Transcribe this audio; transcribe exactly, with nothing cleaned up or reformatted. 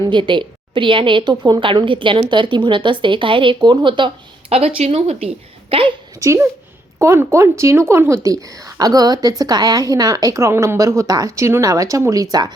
घेते. प्रियाने तो फोन काढून घेतल्यानंतर ती म्हणत असते, काय रे, कोण होतं? अगं चिनू होती. काय चिनू? कोण कोण चिनू कोण होती? अगं त्याचं काय आहे ना, एक रॉंग नंबर होता चिनू नावाच्या मुलीचा.